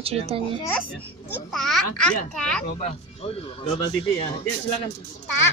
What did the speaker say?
Ceritanya. Terus kita akan Global TV ya. Ya, silakan. Kita.